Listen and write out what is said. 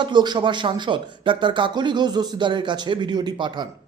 লোকসভার সাংসদ ডাক্তার কাকলি ঘোষ দস্তিদারের কাছে ভিডিওটি পাঠান।